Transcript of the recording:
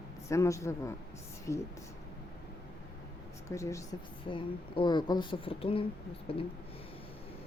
Це, можливо, світ, скоріш за все. Ой, колесо фортуни, господи.